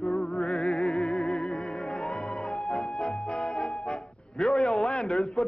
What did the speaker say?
Muriel Landers put